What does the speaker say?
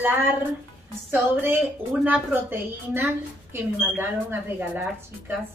Hablar sobre una proteína que me mandaron a regalar, chicas.